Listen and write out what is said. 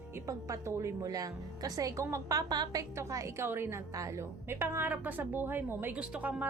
Ipagpatuloy mo lang. Kasi kung magpapa-apekto ka, ikaw rin ang talo. May pangarap ka sa buhay mo, may gusto kang